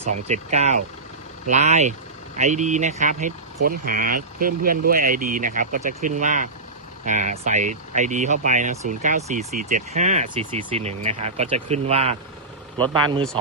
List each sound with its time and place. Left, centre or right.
0.3 s speech: right